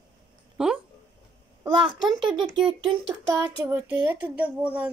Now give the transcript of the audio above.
Лаахтан төрдө түөртүн тыктаах чыбытыйа турда буолан.